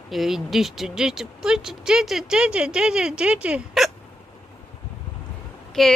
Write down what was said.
এই দুষ্টু দুষ্টু। কে?